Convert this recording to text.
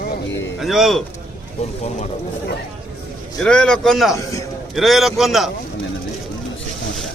Anjababu 20,100, 20,100.